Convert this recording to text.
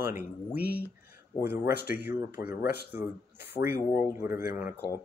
Money, we or the rest of Europe or the rest of the free world, whatever they want to call it.